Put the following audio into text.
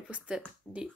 Poster di.